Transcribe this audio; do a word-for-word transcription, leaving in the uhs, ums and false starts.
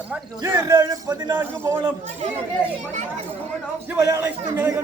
ஏழு பதினான்கு புவனம் இவை அனைத்தும்.